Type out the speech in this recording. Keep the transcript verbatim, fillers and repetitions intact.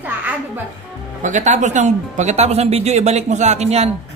Sa ano ba? Pagkatapos ng pagkatapos ng video, ibalik mo sa akin 'yan.